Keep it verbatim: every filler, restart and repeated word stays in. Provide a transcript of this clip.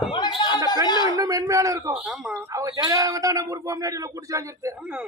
அந்த பெண்ணு இன்னும் மென்மையான இருக்கும். ஆமா. அவங்க தெரியாதவங்க தான் நம்ம ஊர் பொம்னாட்டியில கூட்டி சேர்ந்துருது.